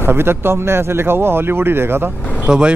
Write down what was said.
अभी तक तो हमने ऐसे लिखा हुआ हॉलीवुड ही देखा था। तो भाई।